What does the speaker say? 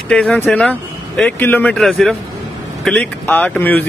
Station से ना 1 kilometre है सिर्फ click art museum.